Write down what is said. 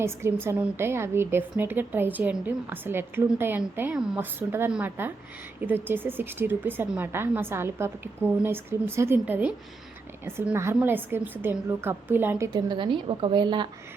Ice creams అని ఉంటాయి, అవి డెఫినెట్గా ట్రై చేయండి. అసలు ఎట్లుంటాయి అంటే మస్తు ఉంటుంది అనమాట. ఇది వచ్చేసి 60 రూపీస్ అనమాట. మా సాలిపాపకి కోన్ ఐస్ క్రీమ్సే తింటుంది, అసలు normal ice creams తిండ్లు, cup ఇలాంటివి తిందు. కానీ ఒకవేళ